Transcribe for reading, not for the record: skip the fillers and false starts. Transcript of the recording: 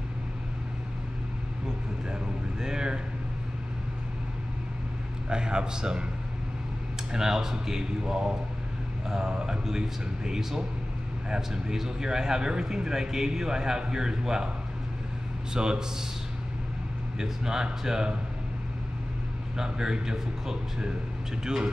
We'll put that over there. I have some, and I also gave you all, I believe, some basil. I have some basil here. I have everything that I gave you, I have here as well. So it's not very difficult to do.